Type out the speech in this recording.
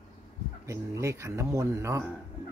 เป็นเลขขันน้ำมนต์เนาะ